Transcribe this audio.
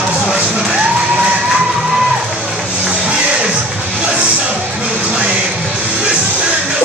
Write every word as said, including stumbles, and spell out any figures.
He is the self-proclaimed Mister